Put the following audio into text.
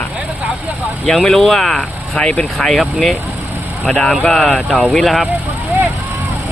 ยังไม่รู้ว่าใครเป็นใครครับนี้ มาดามก็จ่อวิทย์แล้วครับ